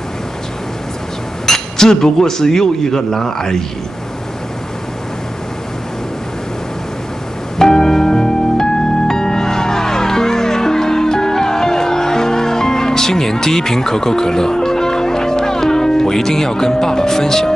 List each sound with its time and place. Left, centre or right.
1.4 s speech: centre
7.5 s music: centre